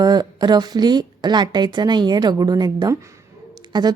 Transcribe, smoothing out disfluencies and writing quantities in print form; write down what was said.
रफली लाटायचं नाही आहे, रगडून एकदम. आता.